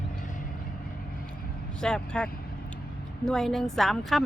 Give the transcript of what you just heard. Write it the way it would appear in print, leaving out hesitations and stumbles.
แซ่บคัก หน่วยหนึ่งสามคำ